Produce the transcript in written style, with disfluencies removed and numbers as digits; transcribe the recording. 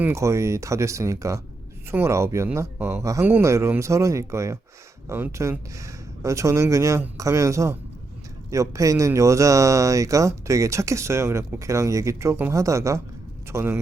거의 다 됐으니까 29이었나? 한국 나이로 하면 30일 거예요. 아무튼 저는 그냥 가면서 옆에 있는 여자애가 되게 착했어요. 그래갖고 걔랑 얘기 조금 하다가 저는.